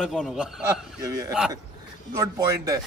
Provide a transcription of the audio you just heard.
कौन होगा? ये भी है, गुड पॉइंट है।